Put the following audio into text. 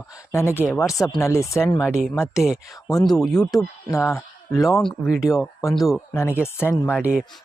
ನನಗೆ ವಾಟ್ಸಪ್ನಲ್ಲಿ ಸೆಂಡ್ ಮಾಡಿ ಮತ್ತು ಒಂದು ಯೂಟ್ಯೂಬ್ನ ಲಾಂಗ್ ವಿಡಿಯೋ ಒಂದು ನನಗೆ ಸೆಂಡ್ ಮಾಡಿ.